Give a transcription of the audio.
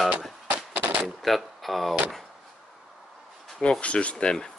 Have in that our lock system.